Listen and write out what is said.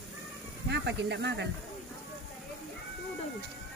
Ngapa ki ndak makan?